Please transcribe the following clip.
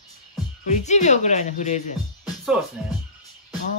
これ1秒ぐらいのフレーズや。そうですね。あ。